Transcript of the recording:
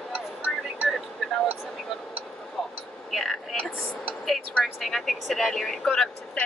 It's really good, but now I've suddenly got all of the hot. Yeah, it's roasting. I think I said earlier it got up to